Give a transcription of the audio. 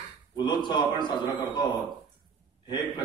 पुलोत्सव आपण साजरा करतो आहोत. हे एक.